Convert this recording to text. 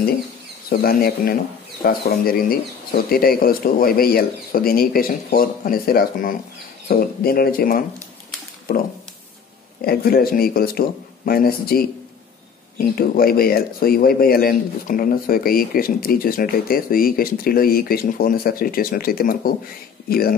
So దాన్ని అక్కడ నేను రాసుకోవడం జరిగింది. So theta equals to y by L. So దీని ఈక్వేషన్ 4 అనేసి రాసుకున్నాను. సో దీనిలో నుంచి మనం ఇప్పుడు acceleration equals to minus g into y by L. So ఈ y by L ఎందుకు తీసుకుంటున్నాను? సో ఇక ఈక్వేషన్ 3 చూసినట్లయితే, సో ఈక్వేషన్ 3లో ఈక్వేషన్ 4ని సబ్స్టిట్యూట్ చేసినట్లయితే మనకు ఈ విధంగా.